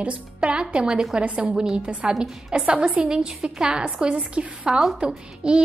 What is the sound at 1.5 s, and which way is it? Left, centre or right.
Speech, centre.